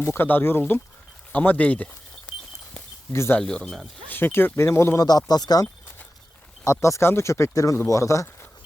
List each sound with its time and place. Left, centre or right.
0.0 s speech: left
1.3 s speech: left
3.1 s speech: left
3.4 s speech: centre
4.1 s speech: left
4.9 s speech: left
6.7 s speech: left
7.0 s speech: left
7.5 s speech: left